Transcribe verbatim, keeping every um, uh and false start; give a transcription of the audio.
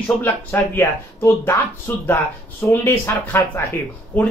हिशोब लक्षात घ्या, तो दात सुद्धा सोंडेसारखाच आहे. कोण?